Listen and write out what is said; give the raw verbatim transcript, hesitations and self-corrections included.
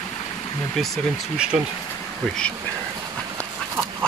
In einem besseren Zustand. Ui.